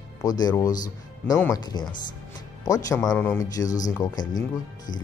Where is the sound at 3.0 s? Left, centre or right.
Centre.